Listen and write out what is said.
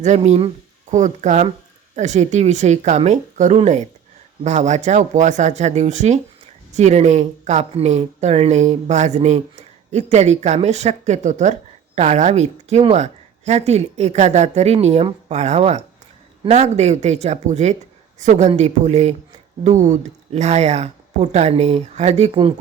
जमीन खोदकाम, शेतीविषयी कामे करू नयेत. भावाच्या उपवासाच्या दिवशी चिरणे, कापणे, तळणे, भाजणे इत्यादी कामे शक्यतो तर टाळावीत किंवा ह्यातील एखादा तरी नियम पाळावा. नागदेवतेच्या पूजेत सुगंधी फुले, दूध, लाह्या, फुटाणे, हळदी कुंकू.